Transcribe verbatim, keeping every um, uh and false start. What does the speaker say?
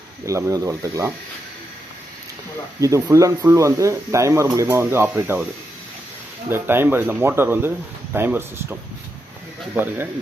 எல்லாமே வந்து வளர்த்துக்கலாம். இது full and full வந்து டைமர் மூலிமா வந்து ஆப்ரேட் ஆகுது. இந்த டைமர், இந்த மோட்டார் வந்து டைமர் சிஸ்டம் பாருங்கள்.